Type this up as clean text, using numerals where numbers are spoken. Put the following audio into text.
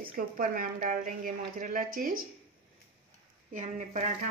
इसके ऊपर में हम डाल देंगे मोज़रेला चीज़। ये हमने पराठा।